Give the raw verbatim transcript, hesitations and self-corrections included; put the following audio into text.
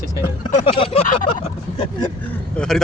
Hari.